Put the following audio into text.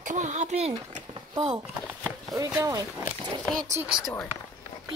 Come on, hop in. Bo, where are you going? To the antique store.